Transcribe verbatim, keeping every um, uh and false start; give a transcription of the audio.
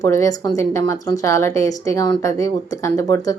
పొడి వేసుకుని తింటే మాత్రం చాలా టేస్టీగా ఉంటుంది. ఉత్తి కందిపొడితో.